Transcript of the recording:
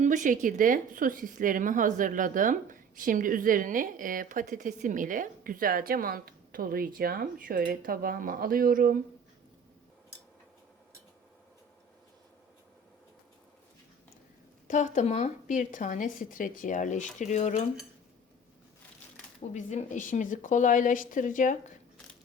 Bu şekilde sosislerimi hazırladım. Şimdi üzerini patatesim ile güzelce mantolayacağım. Şöyle tabağıma alıyorum. Tahtama bir tane streç yerleştiriyorum. Bu bizim işimizi kolaylaştıracak.